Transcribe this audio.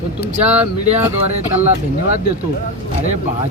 पण तुमच्या मीडियाद्वारे त्यांना धन्यवाद देतो. अरे.